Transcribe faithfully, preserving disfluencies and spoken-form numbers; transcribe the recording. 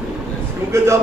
क्योंकि जब।